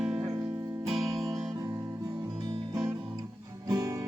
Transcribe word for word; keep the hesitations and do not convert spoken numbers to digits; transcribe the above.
(no speech)